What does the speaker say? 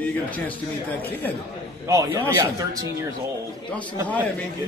You get a chance to meet that kid. Oh, yeah, 13 years old. Dawson High, I mean,